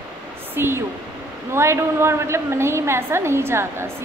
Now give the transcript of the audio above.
See you. No I don't want मतलब नहीं, मैं ऐसा नहीं चाहता।